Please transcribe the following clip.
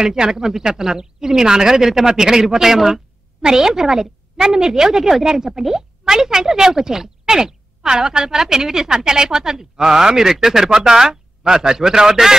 నుంచి వెనక పంపించేస్తున్నారు. ఇది మీ నాన్నగారు తెలిస్తే మా పీకలు ఎగిరిపోతాయమ్మా. మరేం పర్వాలేదు, నన్ను మీరు రేవు దగ్గర వదిలారని చెప్పండి. మళ్ళీ సాయంత్రం రేవుకి వచ్చేయండి. వెళ్ళండి. పడవ కలపల పెనివిటి సంతెలైపోతుంది. మీరు ఎక్కితే సరిపోద్దా? మా సచివతి రావద్దే.